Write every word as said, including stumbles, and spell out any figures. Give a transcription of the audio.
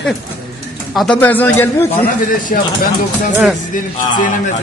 Adam da her zaman gelmiyor ki. Bana bile şey yap. Ben doksan sekiz değilim. Kimse yenemez.